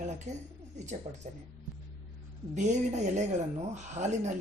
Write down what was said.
ಹೇಳೋಕ್ಕೆ ಇಚ್ಛೆ ಪಡ್ತೇನೆ. ಬೇವಿನ ಎಲೆಗಳನ್ನು ಹಾಲಿನಲ್ಲಿ.